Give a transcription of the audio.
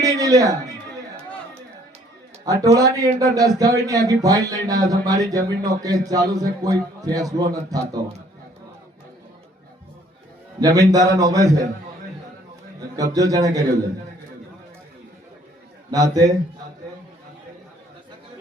નહીં લ્યા. આ ટોળાની અંદર દસ્તાવેજની આખી ફાઇલ લઈને આવ્યો છો. મારી જમીનનો કેસ ચાલુ છે, કોઈ ફેસલો નથી થતો. જમીન તારા નોમે છે અને કબજો જેણે કર્યો છે નાતે.